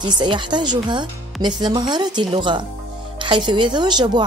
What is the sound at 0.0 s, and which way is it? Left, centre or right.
A woman's voice, right.